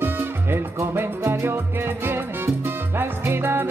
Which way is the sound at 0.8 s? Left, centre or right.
Right.